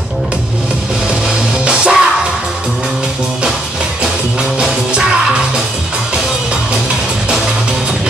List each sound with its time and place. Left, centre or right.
1.6 s music: centre
4.6 s music: centre